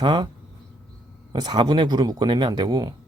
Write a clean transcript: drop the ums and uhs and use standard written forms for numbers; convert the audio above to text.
4, 4분의 9를 묶어내면 안 되고.